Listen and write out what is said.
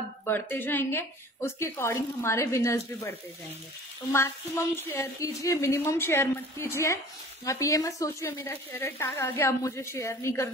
बढ़ते जाएंगे उसके अकॉर्डिंग हमारे विनर्स भी बढ़ते जाएंगे। तो मैक्सिमम शेयर कीजिए, मिनिमम शेयर मत कीजिए। आप ये मत सोचिए मेरा शेयर टैग आ गया अब मुझे शेयर नहीं करना।